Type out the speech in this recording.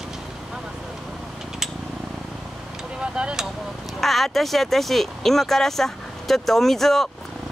これは誰の？この黄色。あ、私今からさ、ちょっとお水を。